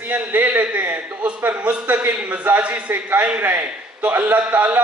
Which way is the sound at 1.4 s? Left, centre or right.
Right.